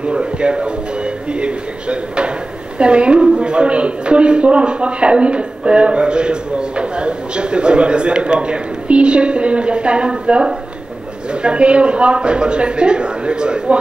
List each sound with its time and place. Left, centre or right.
0.0 s a woman's voice: right